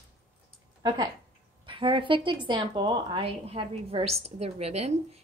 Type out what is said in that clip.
Okay, perfect example. I had reversed the ribbon.